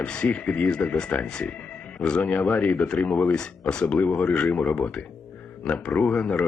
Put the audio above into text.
Всіх під'їздах до станції. В зоні аварії дотримувались особливого режиму роботи. Напруга.